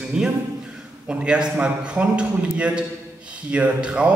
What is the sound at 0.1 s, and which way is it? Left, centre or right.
A man's voice, centre.